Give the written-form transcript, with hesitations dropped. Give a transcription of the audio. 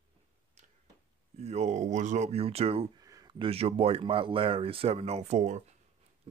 Yo, what's up, YouTube? This your boy, Mike Larry 704.